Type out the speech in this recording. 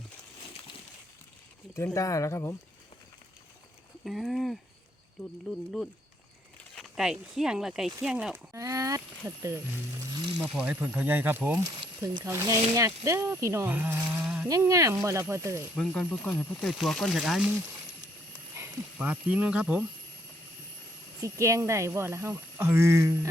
เต็มตาแล้วครับผม ลุ่นลุ่นลุ่นไก่เคี่ยงแล้วไก่เคี่ยงแล้วอาดพ่อเตย มาพอให้เพิ่งเขาใหญ่ครับผม พึ่งเขาใหญ่ยักษ์เด้อพี่น้อง ยังงามบ่ละพ่อเตย เบิ่งก่อนเบิ่งก่อนให้พ่อเตยตัวก่อนจากอายมือปาดตีนครับผม สิแกงได้บ่ละเฮา เออ